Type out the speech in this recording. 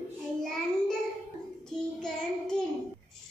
Island, thick and thin.